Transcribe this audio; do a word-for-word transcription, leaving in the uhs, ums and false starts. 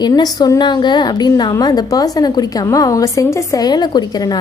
என்ன சொன்னாங்க அப்படின்னு நாம அந்த பர்சனை குறிக்காம அவங்க செஞ்ச செயலை குறிக்கிறனால.